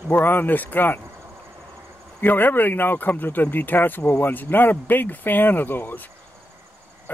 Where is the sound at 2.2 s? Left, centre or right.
Left.